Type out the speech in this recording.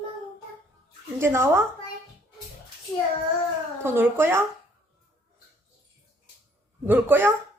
이제 나와? 더 놀 거야? 놀 거야?